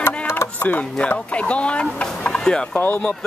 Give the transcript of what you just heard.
Now? Soon, yeah. Okay, go on. Yeah, follow them up.